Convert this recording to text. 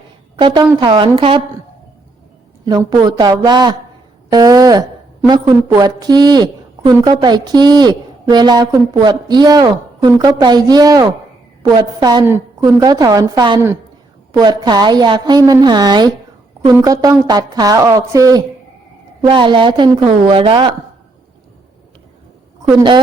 ก็ต้องถอนครับ หลวงปู่ตอบว่า เออ เมื่อคุณปวดขี้ คุณก็ไปขี้ เวลาคุณปวดเยี่ยว คุณก็ไปเยี่ยว ปวดฟัน คุณก็ถอนฟัน ปวดขาอยากให้มันหาย คุณก็ต้องตัดขาออกสิ ว่าแล้วท่านก็หัวเราะ คุณเอ